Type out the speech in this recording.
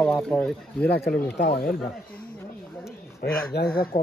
Y era que le gustaba a él, va. Pero ya se.